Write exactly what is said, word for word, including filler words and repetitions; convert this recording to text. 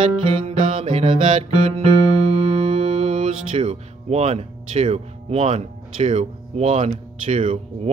Kingdom, ain't that good news? Two, one, two, one, two, one, two, one.